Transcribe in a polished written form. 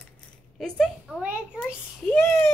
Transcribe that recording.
¿Este? Huevos. Yeah.